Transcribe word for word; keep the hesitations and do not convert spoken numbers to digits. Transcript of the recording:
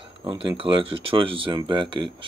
I don't think Collector's Choice is in bad